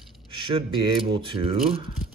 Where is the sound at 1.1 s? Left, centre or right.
Centre.